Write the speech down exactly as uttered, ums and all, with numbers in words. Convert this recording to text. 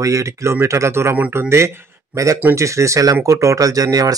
ఏడు కిలోమీటర్ల దూరం ఉంటుంది. మెదక్ నుంచి శ్రీశైలంకు total journey hours.